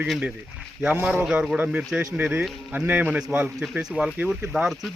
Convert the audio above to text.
జరిగిండేది. MRO గారు కూడా మీరు చేసిండేది అన్యాయం అనేసి వాళ్ళకి చెప్పేసి వాళ్ళకి ఎవరికి దారి చూపి.